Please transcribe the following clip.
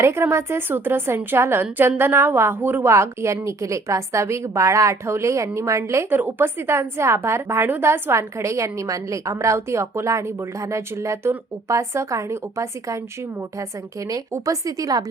कार्यक्रमाचे सूत्रसंचालन चंदना वाहुरवाघ यांनी केले. प्रास्ताविक बाळा आठवले यांनी मांडले, तर उपस्थितांचे आभार भानुदास वानखडे यांनी मानले. अमरावती, अकोला आणि बुलढाणा जिल्ह्यातून उपासक आणि उपासिकांची मोठ्या संख्येने उपस्थिती लाभली.